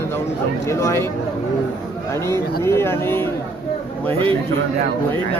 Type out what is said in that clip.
जाऊन भेटलेलो आहे आणि मी आणि महेश.